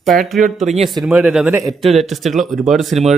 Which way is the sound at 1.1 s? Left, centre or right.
Centre.